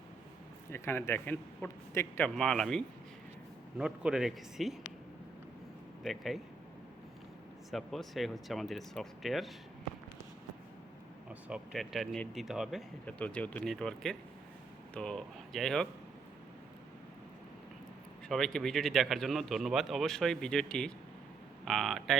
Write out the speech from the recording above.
এখানে দেখেন প্রত্যেকটা মাল আমি নোট করে রেখেছি, দেখাই। সাপোজ এই হচ্ছে আমাদের সফটওয়্যার, সফটওয়্যারটা নেট দিতে হবে, এটা তো যেহেতু নেটওয়ার্কের। তো যাই হোক, সবাইকে ভিডিওটি দেখার জন্য ধন্যবাদ। অবশ্যই ভিডিওটি।